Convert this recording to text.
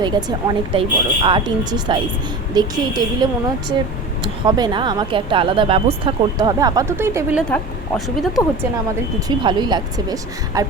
হয়ে গেছে অনেকটাই বড়, 8 ইঞ্চি সাইজ। দেখি এই টেবিলে মনে হচ্ছে হবে না, আমাকে একটা আলাদা ব্যবস্থা করতে হবে। আপাতত এই টেবিলে থাক, অসুবিধা তো হচ্ছে না আমাদের কিছুই, ভালোই লাগছে বেশ। আর।